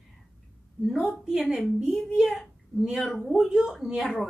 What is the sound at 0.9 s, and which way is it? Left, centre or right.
A woman's voice, centre.